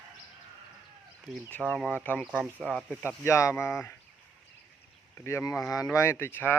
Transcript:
ตื่นเช้ามาทำความสะอาดไปตัดหญ้ามา เตรียมอาหารไว้แต่เช้า